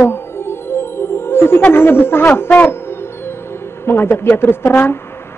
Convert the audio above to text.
Susi kan hanya berusaha fair. Mengajak dia terus terang.